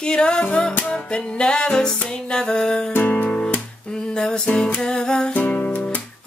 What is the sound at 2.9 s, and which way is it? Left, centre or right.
Music, left.